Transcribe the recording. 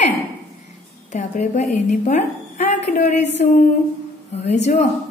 તો આપણે પણ એની પણ આંખ દોરીશું. હવે જુઓ.